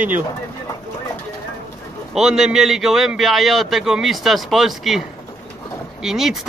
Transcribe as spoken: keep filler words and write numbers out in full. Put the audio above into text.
One mieli gołębie, a ja od tego mistrza z Polski i nic.